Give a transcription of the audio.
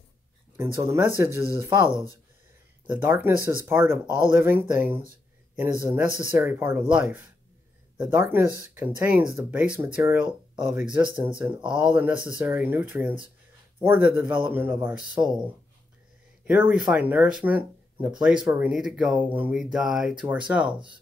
And so the message is as follows. The darkness is part of all living things and is a necessary part of life. The darkness contains the base material of existence and all the necessary nutrients for the development of our soul. Here we find nourishment and a place where we need to go when we die to ourselves.